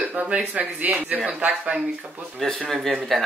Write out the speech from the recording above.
Hat man nichts mehr gesehen. Dieser Kontakt war irgendwie kaputt. Und jetzt filmen wir mit einer